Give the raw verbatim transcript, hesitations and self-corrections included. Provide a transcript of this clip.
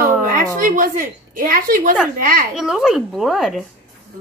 It actually wasn't. It actually wasn't bad. It looks like blood.